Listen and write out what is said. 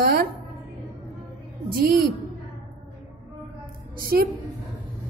Jeep, ship.